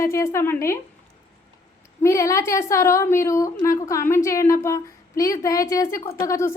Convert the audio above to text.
చేస్తామండి. మీరు ఎలా చేస్తారో మీరు నాకు కామెంట్ చేయండి అబ్బా ప్లీజ్. దయచేసి కొత్తగా చూసే.